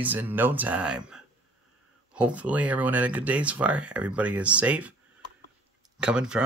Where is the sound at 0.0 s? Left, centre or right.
Centre.